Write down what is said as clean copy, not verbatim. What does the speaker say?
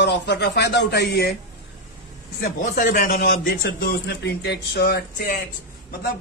और ऑफर का फायदा उठाइए। इसमें बहुत सारे ब्रांड होने आप देख सकते हो, उसमें printed shirt, checks, मतलब।